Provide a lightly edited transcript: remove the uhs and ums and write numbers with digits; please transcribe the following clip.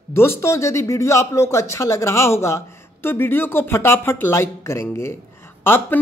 दोस्तों, यदि वीडियो आप लोगों को अच्छा लग रहा होगा तो वीडियो को फटाफट लाइक करेंगे। अपने।